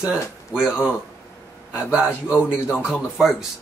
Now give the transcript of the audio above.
Time. Well, I advise you old niggas don't come to Ferguson.